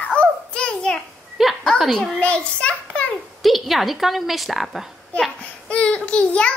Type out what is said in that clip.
Oh, deze. Ja, dat kan hij. Mee slapen. Die, ja, die kan ik mee slapen. Ja. Die.